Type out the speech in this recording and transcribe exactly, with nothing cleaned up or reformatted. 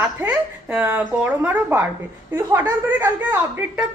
সাথে গরম আরও বাড়বে। কিন্তু হঠাৎ করে কালকে আপডেটটা।